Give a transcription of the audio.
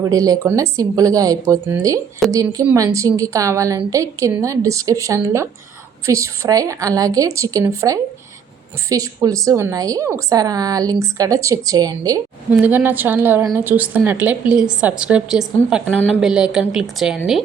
లేకుండా సింపుల్గా అయిపోతుంది. దీనికి మంచింగి కావాలంటే కింద డిస్క్రిప్షన్లో ఫిష్ ఫ్రై అలాగే chicken fry, fish పులుసు ఉన్నాయి. ఒకసారి ఆ లింక్స్ కూడా చెక్ చేయండి. ముందుగా నా ఛానల్ ఎవరైనా చూస్తున్నట్లే ప్లీజ్ సబ్స్క్రైబ్ చేసుకుని పక్కన ఉన్న bell icon click చేయండి.